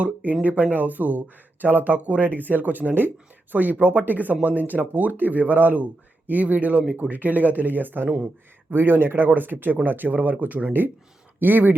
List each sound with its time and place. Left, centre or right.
0.0 s speech: right
10.7 s speech: right